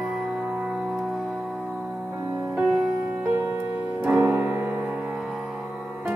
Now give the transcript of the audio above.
(no speech)